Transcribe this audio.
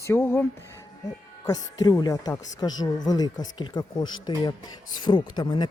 Всього. Кастрюля, так скажу, велика, скільки коштує з фруктами на.